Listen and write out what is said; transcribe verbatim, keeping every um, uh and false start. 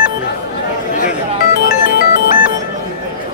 ठीक है जी।